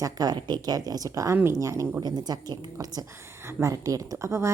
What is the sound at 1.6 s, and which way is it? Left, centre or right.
Speech, right.